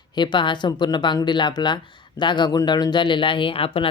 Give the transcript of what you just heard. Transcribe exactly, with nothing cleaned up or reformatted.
हे पहा, संपूर्ण बांगडीला आपला धागा गुंडाळून झालेला आहे. आपण.